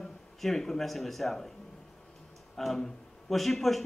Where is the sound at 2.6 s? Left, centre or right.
Centre.